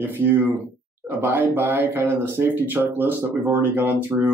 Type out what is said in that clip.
If you abide by kind of the safety checklist that we've already gone through.